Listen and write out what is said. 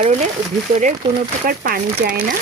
ভিতরে কোনো প্রকার পানি যায় না।